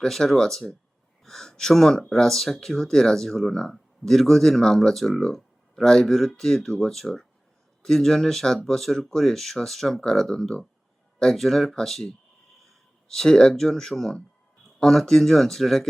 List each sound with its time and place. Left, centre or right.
0.0 s speech: centre